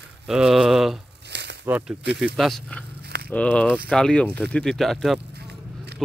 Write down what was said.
produktivitas kalium. Jadi tidak ada.